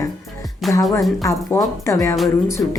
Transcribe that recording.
घावन आपोआप तव्यावरून सुटेल.